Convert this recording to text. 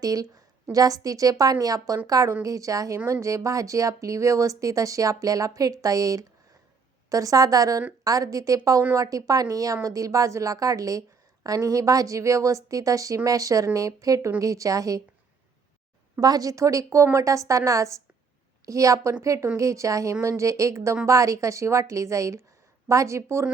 जास्तीचे पाणी आपण काढून घ्यायचे आहे, म्हणजे भाजी आपली व्यवस्थित अशी आपल्याला फेटता येईल. तर साधारण अर्धी ते पाऊण वाटी पाणी यामधील बाजूला काढले आणि ही भाजी व्यवस्थित अशी मॅशरने फेटून घ्यायची आहे. भाजी थोडी कोमट असतानाच ही आपण फेटून घ्यायची आहे, म्हणजे एकदम बारीक अशी वाटली जाईल भाजी पूर्ण.